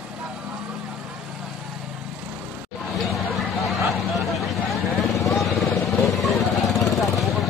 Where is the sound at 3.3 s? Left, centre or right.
Centre.